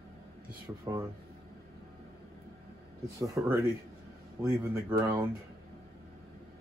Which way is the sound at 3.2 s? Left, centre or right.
Centre.